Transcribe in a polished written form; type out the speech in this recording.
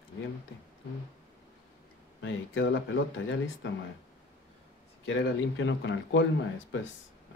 Caliente. Ahí quedó la pelota ya lista, mae. Si quiere la limpio uno con alcohol, mae. Después.